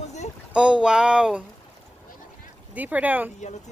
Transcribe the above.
Oh, wow. Deeper down.